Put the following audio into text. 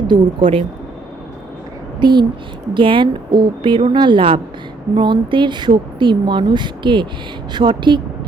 দূর করে। 3, জ্ঞান ও প্রেরণা লাভ। মন্ত্রের শক্তি মানুষকে সঠিক।